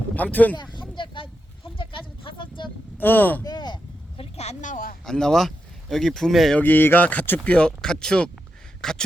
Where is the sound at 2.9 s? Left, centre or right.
Left.